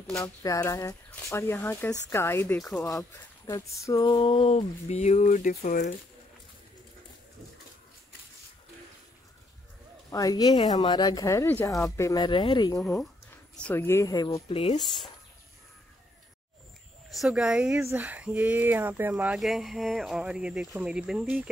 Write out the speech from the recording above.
कितना प्यारा है। और यहाँ का स्काई देखो आप, that's so beautiful. और ये है हमारा घर जहाँ पे मैं रह रही हूँ। सो ये है वो place. So guys, ये यहाँ पे हम आ गए हैं और ये देखो मेरी बिंदी।